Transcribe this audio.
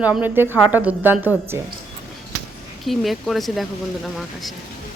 Omelette দিয়ে খাওয়াটা দুর্দান্ত হচ্ছে। কি মেঘ করেছে দেখো বন্ধুরা আকাশে।